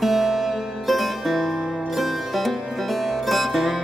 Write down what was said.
(no speech)